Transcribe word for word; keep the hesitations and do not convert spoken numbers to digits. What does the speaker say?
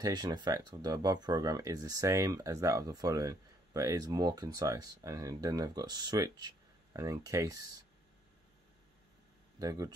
Effect of the above program is the same as that of the following, but is more concise. And then they've got switch and then case. They've got